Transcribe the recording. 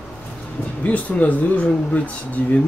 Бюст у нас должен быть 90.